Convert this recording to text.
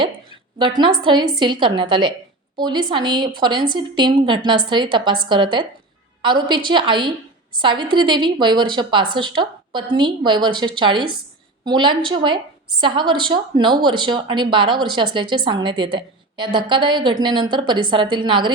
घटनास्थळी सील करण्यात आले. पोलीस आणि फॉरेन्सिक टीम घटनास्थळी तपास करत आहेत. आरोपीची आई सावित्री देवी वयवर्ष 65, पत्नी वयवर्ष 40, मुलांचे वय 6 वर्ष, 9 वर्ष आणि 12 वर्ष असल्याचे सांगण्यात येत आहे. या धक्कादायक घटनेनंतर परिसरातील नागरिक.